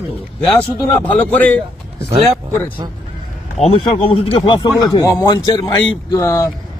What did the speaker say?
দেয়া শুধু না, ভালো করে স্ল্যাব করেছে। অমিত শাহর কর্মসূচিকে ফ্লপ বলেছে। মঞ্চের মাইক।